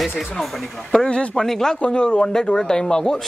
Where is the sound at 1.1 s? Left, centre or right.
Left.